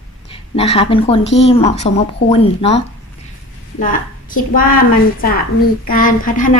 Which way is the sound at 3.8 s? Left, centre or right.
Left.